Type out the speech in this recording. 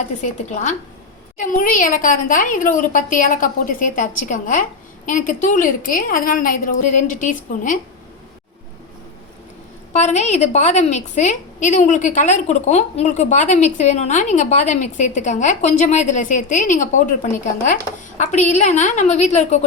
சேர்த்துக்கலாம். முழு ஏலக்காய் இருந்தால் இதில் ஒரு 10 ஏலக்காய் போட்டு சேர்த்து அரைச்சிக்கோங்க. எனக்கு தூள் இருக்குது, அதனால் நான் இதில் ஒரு 2 டீஸ்பூனு. பாருங்கள், இது பாதாம் மிக்ஸு. இது உங்களுக்கு கலர் கொடுக்கும். உங்களுக்கு பாதாம் மிக்ஸ் வேணும்னா நீங்கள் பாதாம் மிக்ஸ் சேர்த்துக்கோங்க. கொஞ்சமாக இதில் சேர்த்து நீங்கள் பவுட்ரு பண்ணிக்கோங்க. அப்படி இல்லைன்னா நம்ம வீட்டில் இருக்க.